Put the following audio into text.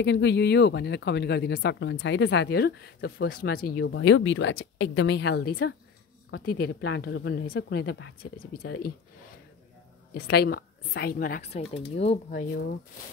सेकेन्डको यो भनेर कमेन्ट गरिदिन सक्नुहुन्छ है त साथीहरू। सो फर्स्टमा चाहिँ यो भयो, बिरुवा चाहिँ एकदमै हेल्दी छ, कति धेरै प्लान्टहरू पनि रहेछ, कुनै त भाँचिएर चाहिँ बिचरा। यी यसलाई म साइडमा राख्छु है त। यो भयो।